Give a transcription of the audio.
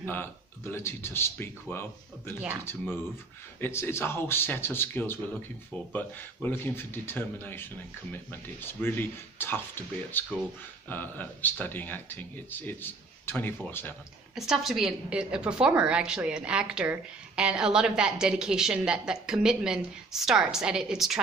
Ability to speak well, ability to move. It's a whole set of skills we're looking for, but we're looking for determination and commitment. It's really tough to be at school studying acting. It's 24/7. It's tough to be a performer, actually, an actor. And a lot of that dedication, that commitment starts, and it's